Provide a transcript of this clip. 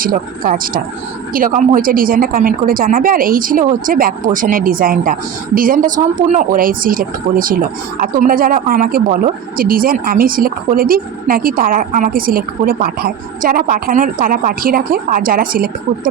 কাজটা কীরকম হয়েছে ডিজাইনটা কমেন্ট করে জানাবে। আর এই ছিল হচ্ছে ব্যাক পোর্শনের ডিজাইনটা। ডিজাইনটা সম্পূর্ণ ওরাই সিলেক্ট করেছিল। আর তোমরা যারা আমাকে বলো যে ডিজাইন আমি সিলেক্ট করে দিই নাকি তারা আমাকে সিলেক্ট করে পাঠায়, যারা পাঠানোর তারা পাঠিয়ে রাখে, আর যারা সিলেক্ট করতে।